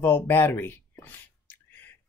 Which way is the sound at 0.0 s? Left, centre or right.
Left.